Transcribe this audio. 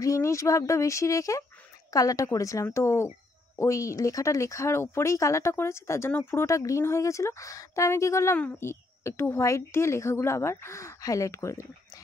Greenish ভাবটা বেশি রেখে কালারটা করেছিলাম। তো ওই লেখাটা লেখার উপরেই কালারটা করেছে, তার জন্য পুরোটা গ্রিন হয়ে গেছিলো। তাই আমি কী করলাম, একটু হোয়াইট দিয়ে লেখাগুলো আবার হাইলাইট করে দিলাম।